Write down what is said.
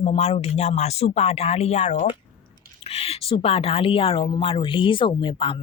မမတို့ဒီညမှာစူပါဓားလေးကတော့မမတို့၄စုံပဲပါမယ်။